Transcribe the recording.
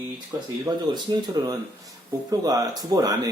치과에서 일반적으로 신경치료는 목표가 2번 안에.